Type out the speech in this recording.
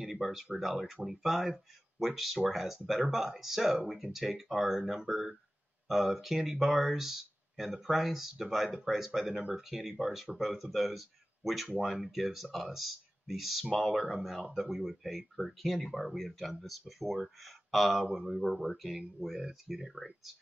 Candy bars for $1.25. Which store has the better buy? So we can take our number of candy bars and the price, divide the price by the number of candy bars for both of those, which one gives us the smaller amount that we would pay per candy bar. We have done this before when we were working with unit rates.